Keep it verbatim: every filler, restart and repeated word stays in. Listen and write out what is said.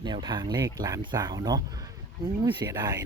แนวทางเลขหลานสาวเนาะ อุ้ยเสียดาย